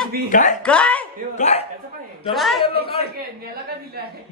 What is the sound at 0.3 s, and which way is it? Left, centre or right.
Speech, left.